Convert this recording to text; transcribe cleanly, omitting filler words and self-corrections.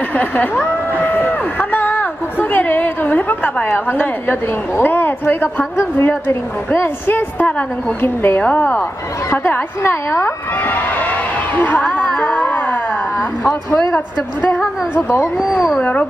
한번 곡 소개를 좀 해볼까 봐요. 방금 들려드린 곡. 네, 저희가 방금 들려드린 곡은 시에스타라는 곡인데요. 다들 아시나요? 저희가 진짜 무대하면서 너무 여러분.